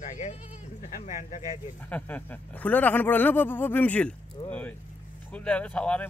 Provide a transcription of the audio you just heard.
खुला राखनु पड़ल ना भीमशील। खुले सवारे।